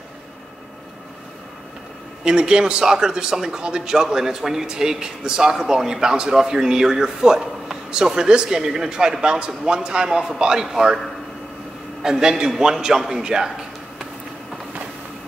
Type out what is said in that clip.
In the game of soccer, there's something called a juggle, and it's when you take the soccer ball and you bounce it off your knee or your foot. So for this game, you're going to try to bounce it one time off a body part and then do one jumping jack.